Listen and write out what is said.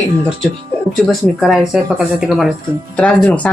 चुप चुप बस, मी करायला स्वयंपाकाचा तिकडे मला त्रास देऊ नको.